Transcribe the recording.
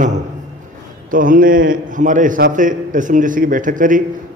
हो। तो हमने हमारे हिसाब से SMDC की बैठक करी।